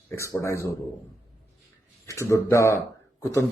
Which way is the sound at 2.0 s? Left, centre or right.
Left.